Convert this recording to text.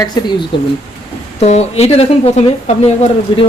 এক set use করবেন। তো এইটা দেখুন, প্রথমে আপনি একবার ভিডিও।